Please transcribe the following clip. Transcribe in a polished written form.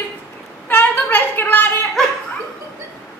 पहले तो ब्रश करवा रहे हैं।